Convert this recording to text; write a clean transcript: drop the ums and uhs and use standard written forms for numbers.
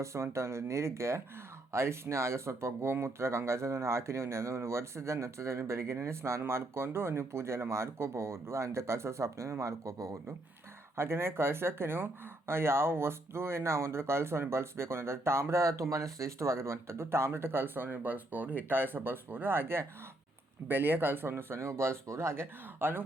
ಬಳಸುವಂಥ ಒಂದು ನೀರಿಗೆ ಅರಿಶಿನ ಹಾಗೆ ಸ್ವಲ್ಪ ಗೋಮೂತ್ರ, ಗಂಗಾಜಲವನ್ನು ಹಾಕಿ ನೀವು ನೆಲವನ್ನು ಒರೆಸಿದ ನಂತರ ನೀವು ಬೆಳಗ್ಗೆನೇ ಸ್ನಾನ ಮಾಡಿಕೊಂಡು ನೀವು ಪೂಜೆ ಎಲ್ಲ ಮಾಡ್ಕೋಬಹುದು. ಅಂದರೆ ಕಳಶ ಸ್ಥಾಪನೆ ಮಾಡ್ಕೋಬಹುದು. ಹಾಗೆಯೇ ಕಳಶಕ್ಕೆ ನೀವು ಯಾವ ವಸ್ತುವಿನ ಒಂದು ಕಳಶವನ್ನು ಬಳಸಬೇಕು ಅನ್ನೋದಾದ್ರೆ ತಾಮ್ರ ತುಂಬಾ ಶ್ರೇಷ್ಠವಾಗಿರುವಂಥದ್ದು. ತಾಮ್ರದ ಕಳಶವನ್ನು ಬಳಸ್ಬೋದು, ಹಿತ್ತಾಳೆ ಸಹ ಬಳಸ್ಬೋದು, ಹಾಗೆ ಬೆಳ್ಳಿಯ ಕಳಶವನ್ನು ಸಹ ನೀವು ಬಳಸ್ಬೋದು. ಹಾಗೆ.